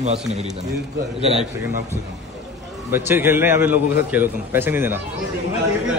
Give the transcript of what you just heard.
बात सुने इधर एक सेकंड, मैं आपको सिखाऊं। बच्चे खेल रहे हैं, यहाँ पे लोगों के साथ खेलो तुम, पैसे नहीं देना।